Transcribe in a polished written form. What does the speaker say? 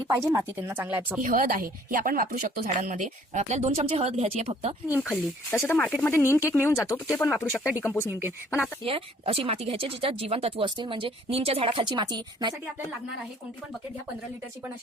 पाहिजे माती त्यांना चांगला ॲब्सॉर्ब. ही हळद आहे, ही आपण वापरू शकतो झाडांमध्ये. आपल्याला 2 चमचे हळद घ्यायची आहे फक्त. नीम खल्ली, तसं तर मार्केटमध्ये नीम केक मिळून जातो, ते पण वापरू शकता, डिकम्पोज नीम केक. पण आता हे अशी माती घ्यायची जिच्यात जीवनतत्व असतील, म्हणजे नीमच्या झाडाखालची माती. नाहीसाठी आपल्याला लागणार आहे कोणती पण बकेट घ्या, 15 लिटरची पण.